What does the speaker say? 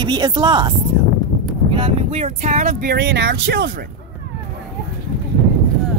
Is lost. You know what I mean? We are tired of burying our children.